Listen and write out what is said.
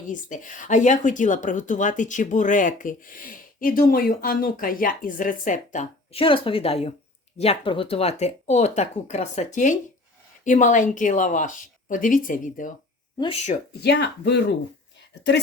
Їсти. А я хотіла приготувати чебуреки. І думаю, а ну-ка я із рецепта. Що розповідаю? Як приготувати отаку красотень і маленький лаваш. Подивіться відео. Ну що, я беру 300